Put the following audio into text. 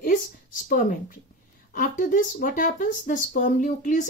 Is sperm entry. After this, what happens? The sperm nucleus